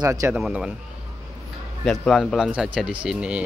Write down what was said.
Saja teman-teman. Lihat pelan-pelan saja di sini.